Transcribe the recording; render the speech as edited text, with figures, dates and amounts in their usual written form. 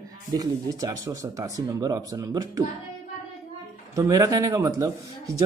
देख लीजिए 487 number, option number 2। तो मेरा कहने का मतलब कि जब